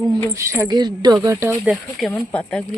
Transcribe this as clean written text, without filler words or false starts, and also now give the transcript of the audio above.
কুমড়োর শাকের ডগাটাও দেখো কেমন পাতাগুলো।